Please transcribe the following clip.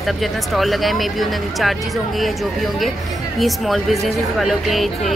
तब जो इतना स्टॉल लगाए, मे बी उन्होंने चार्जेस होंगे या जो भी होंगे, ये स्मॉल बिजनेसेस वालों के थे।